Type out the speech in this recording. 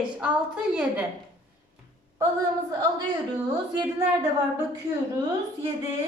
5, 6, 7. Balığımızı alıyoruz. 7 nerede var bakıyoruz. 7.